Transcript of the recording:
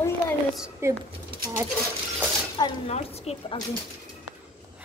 I will skip that. I will not skip again.